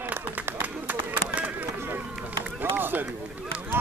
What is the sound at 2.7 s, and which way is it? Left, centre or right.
Run, right.